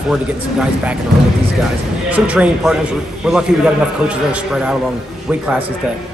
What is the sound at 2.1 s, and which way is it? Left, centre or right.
A man's voice, centre.